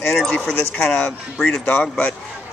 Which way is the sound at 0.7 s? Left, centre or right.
Centre.